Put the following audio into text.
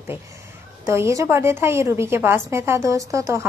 पे। तो ये जो बर्थडे था ये रूबी के पास में था दोस्तों। तो।